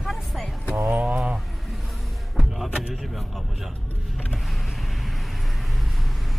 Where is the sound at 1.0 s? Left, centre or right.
Centre.